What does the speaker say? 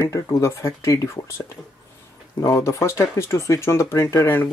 Printer to the factory default setting. Now the first step is to switch on the printer and